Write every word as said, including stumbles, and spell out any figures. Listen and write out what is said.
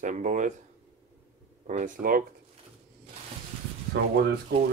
Assemble it, and it's locked. So what is cool.